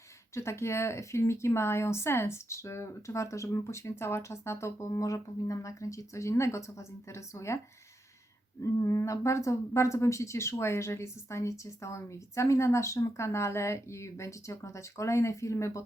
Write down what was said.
Czy takie filmiki mają sens, czy warto, żebym poświęcała czas na to, bo może powinnam nakręcić coś innego, co Was interesuje. No bardzo, bardzo bym się cieszyła, jeżeli zostaniecie stałymi widzami na naszym kanale i będziecie oglądać kolejne filmy, bo